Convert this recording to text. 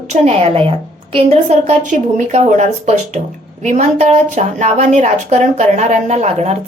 उच्च न्यायालयात. केंद्र सरकारची भूमिका होणार स्पष्ट. विमानतळाच्या नावाने राजकारण करणाऱ्यांना लागणार.